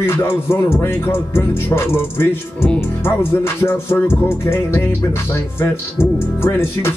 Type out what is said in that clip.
$3 on the rain, cause been the truck, little bitch. Ooh, I was in the trap, serving cocaine, they ain't been the same since. Ooh, granted, she was.